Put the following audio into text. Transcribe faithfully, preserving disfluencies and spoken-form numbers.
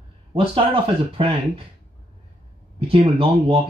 What started off as a prank became a long walk.